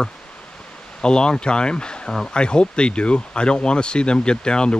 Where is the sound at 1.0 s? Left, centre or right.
Left.